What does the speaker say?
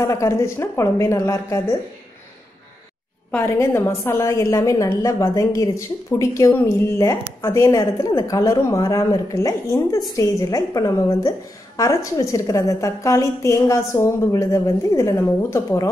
மசாலா கரைஞ்சிச்சுன்னா குழம்பே நல்லா இருக்காது. பாருங்கள், இந்த மசாலா எல்லாமே நல்லா வதங்கிருச்சு, பிடிக்கவும் இல்லை, அதே நேரத்தில் அந்த கலரும் மாறாமல் இருக்குல்ல. இந்த ஸ்டேஜில் இப்போ நம்ம வந்து அரைச்சி வச்சிருக்கிற அந்த தக்காளி தேங்காய் சோம்பு விழுதை வந்து இதில் நம்ம ஊற்ற போகிறோம்.